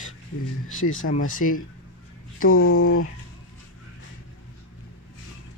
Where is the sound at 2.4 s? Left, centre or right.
Left.